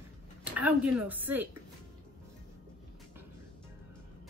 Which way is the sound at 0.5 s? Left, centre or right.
Centre.